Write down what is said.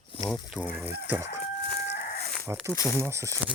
Готовий. Так. А тут у нас ось.